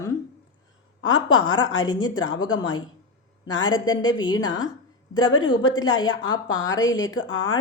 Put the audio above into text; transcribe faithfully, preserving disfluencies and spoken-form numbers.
ആ പാറ അലിഞ്ഞ് ദ്രാവകമായി. നാരദന്റെ വീണ ദ്രവരൂപത്തിലായ ആ പാറയിലേക്ക്.